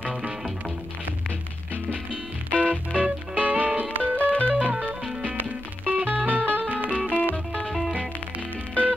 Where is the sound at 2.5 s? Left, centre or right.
Right.